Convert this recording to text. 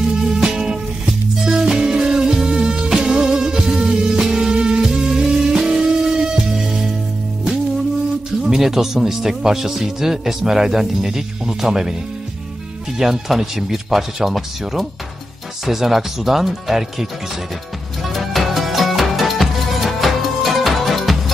Sen de unutma beni. Minetos'un istek parçasıydı. Esmeray'dan dinledik Unutama Beni. Figen Tan için bir parça çalmak istiyorum. Sezen Aksu'dan Erkek Güzeli.